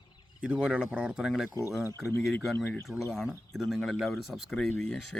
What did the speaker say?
ഇതുപോലെയുള്ള പ്രവർത്തനങ്ങളെ ക്രമീകരിക്കുവാൻ വേണ്ടിയിട്ടുള്ളതാണ്. ഇത് നിങ്ങളെല്ലാവരും സബ്സ്ക്രൈബ് ചെയ്യുകയും ഷെയർ.